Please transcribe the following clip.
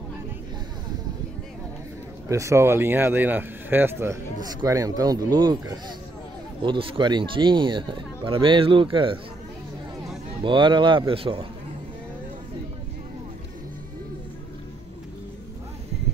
Pessoal alinhado aí na festa dos quarentão do Lucas, ou dos quarentinha. Parabéns, Lucas. Bora lá, pessoal.